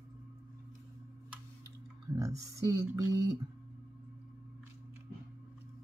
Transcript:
Another seed bead.